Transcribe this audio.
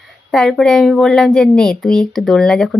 তারপরে আমি বললাম যে নে তুই একটু দোলনা যখন।